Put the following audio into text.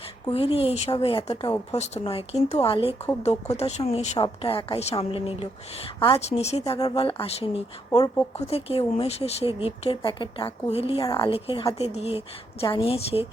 কুহেলি এইসবে এতটা অভ্যস্ত নয়, কিন্তু আলেখ খুব দক্ষতার সঙ্গে সবটা একাই সামলে নিল। আজ নিশীথ আগরওয়াল আসেনি। ওর পক্ষ থেকে উমেশ এসে গিফটের প্যাকেটটা কুহেলি আর আলেখের হাতে দিয়ে জানিয়েছে।